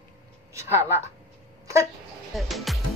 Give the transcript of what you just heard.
Sala. Thet.